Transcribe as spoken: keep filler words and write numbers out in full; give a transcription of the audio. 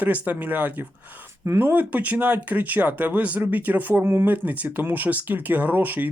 триста мільярдів. Ну і починають кричати: а ви зробіть реформу митниці, тому що скільки грошей.